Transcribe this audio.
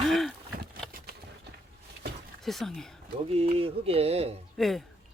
세상에. 여기 흙에 예.